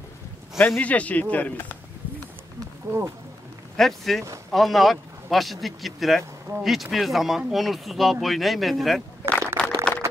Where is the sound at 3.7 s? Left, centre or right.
Centre.